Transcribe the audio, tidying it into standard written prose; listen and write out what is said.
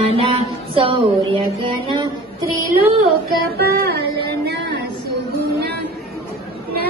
శౌర్యగణ త్రిలోక పాలన సుగుణ.